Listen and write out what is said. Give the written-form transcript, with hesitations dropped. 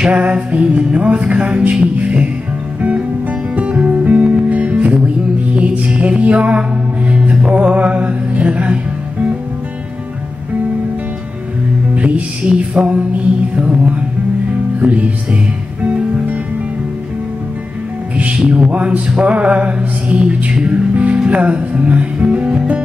Traveling the North Country Fair, where the wind hits heavy on the borderline. Please see for me the one who lives there, 'cause she once was a true love of mine.